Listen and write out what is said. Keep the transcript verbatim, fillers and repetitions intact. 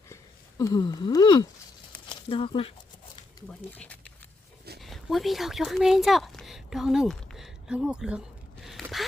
อือหือ ดอกนะ บนนี้ โอ้ยมีดอกอยู่ข้างในเจ้า ดอกหนึ่ง แล้วงวกเหลือง